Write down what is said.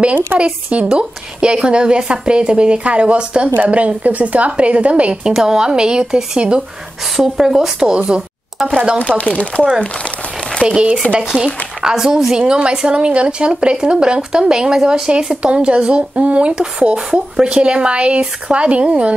Bem parecido. E aí quando eu vi essa preta, eu pensei, cara, eu gosto tanto da branca que eu preciso ter uma preta também. Então eu amei o tecido, super gostoso. Pra dar um toque de cor, peguei esse daqui azulzinho, mas se eu não me engano tinha no preto e no branco também, mas eu achei esse tom de azul muito fofo, porque ele é mais clarinho.